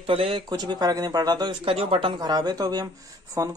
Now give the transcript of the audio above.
तो ले कुछ भी फर्क नहीं पड़ रहा था, इसका जो बटन खराब है। तो अभी हम फोन।